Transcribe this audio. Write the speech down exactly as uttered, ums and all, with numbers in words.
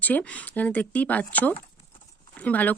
এখানে দেখতেই পাচ্ছ ভালো।